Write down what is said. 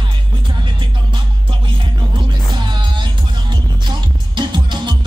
We tried to pick them up, but we had no room inside. They put them on the trunk, we put them on.